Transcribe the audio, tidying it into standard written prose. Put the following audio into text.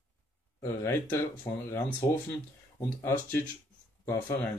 Reiter von Ranshofen und Aschitsch war Vereinsführer.